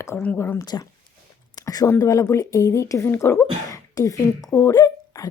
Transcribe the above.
গরম গরম চা। সন্ধ্যেবেলা বলি এই দিয়েই টিফিন করবো, টিফিন করে আর।